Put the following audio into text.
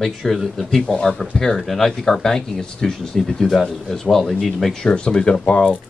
Make sure that the people are prepared. And I think our banking institutions need to do that as well. They need to make sure if somebody's going to borrow